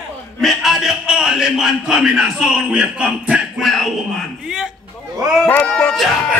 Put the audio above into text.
Me are the only man coming a Soundwave come take away a woman. Yeah.